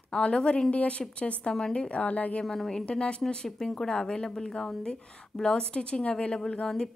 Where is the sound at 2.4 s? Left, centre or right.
Centre.